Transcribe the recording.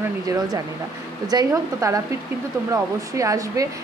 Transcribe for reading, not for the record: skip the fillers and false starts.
আমরা নিজেরাও জানি না। তো যাই হোক, তো তারাপীঠ কিন্তু তোমরা অবশ্যই আসবে।